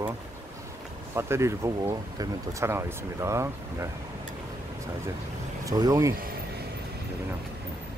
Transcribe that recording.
배터리를 보고 되면 또 촬영하겠습니다. 네. 자, 이제 조용히 이제 그냥.